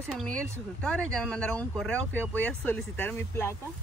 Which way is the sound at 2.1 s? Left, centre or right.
Centre.